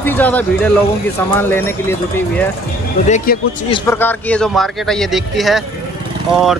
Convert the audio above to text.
काफ़ी ज़्यादा भीड़ है, लोगों की सामान लेने के लिए जुटी हुई है। तो देखिए कुछ इस प्रकार की ये जो मार्केट है ये देखती है। और।